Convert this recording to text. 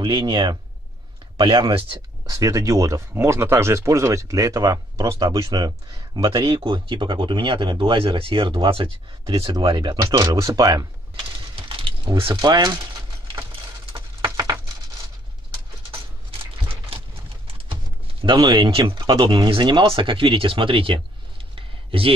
Полярность светодиодов. Можно также использовать для этого просто обычную батарейку, типа как вот у меня, там Immobilizer CR2032, ребят. Ну что же, высыпаем. Высыпаем. Давно я ничем подобным не занимался. Как видите, смотрите, здесь.